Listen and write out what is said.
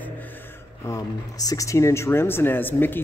16-inch rims, and has Mickey